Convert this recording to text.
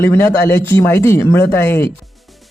हलविण्यात आल्याची माहिती मिळत आहे.